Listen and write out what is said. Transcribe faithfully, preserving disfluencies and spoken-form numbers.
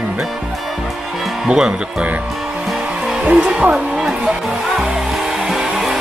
근데? 뭐가 영재 거예요? 영재 거 아니야.